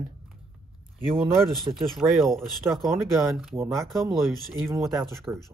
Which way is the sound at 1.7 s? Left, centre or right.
Centre.